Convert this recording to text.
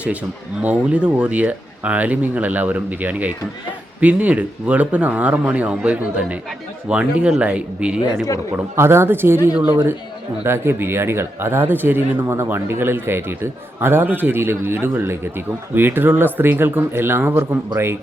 ശേഷം മൗലിദ് ഓതിയ ആലിമ്യങ്ങളെല്ലാവരും ബിരിയാണി കഴിക്കും. പിന്നീട് വെളുപ്പിന് 6 മണിയാകുമ്പോഴേക്കും തന്നെ വണ്ടികളിലായി ബിരിയാണി പുറപ്പെടും. അതാത് ചേരിയിലുള്ളവർ ഉണ്ടാക്കിയ ബിരിയാണികൾ അതാത് ചേരിയിൽ നിന്നും വന്ന വണ്ടികളിൽ കയറ്റിയിട്ട് അതാത് ചേരിയിലെ വീടുകളിലേക്ക് എത്തിക്കും. വീട്ടിലുള്ള സ്ത്രീകൾക്കും എല്ലാവർക്കും.